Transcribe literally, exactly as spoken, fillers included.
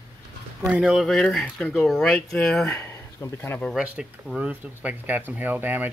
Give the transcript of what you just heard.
Grain elevator, it's gonna go right there. It's gonna be kind of a rustic roof. It looks like it's got some hail damage.